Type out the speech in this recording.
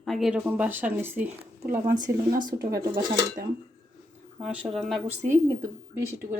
আগে এরকম বাসা নিছি, পোলাপান ছিল না, ছোটোখাটো বাসা নিতাম। মাংস রান্না করছি, কিন্তু বেশিটুকু।